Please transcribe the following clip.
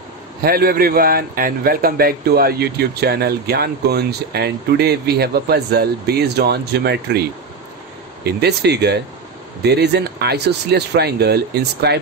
Hello everyone and welcome back to our YouTube channel Gyankunj, and today we have a puzzle based on geometry. In this figure, there is an isosceles triangle inscribed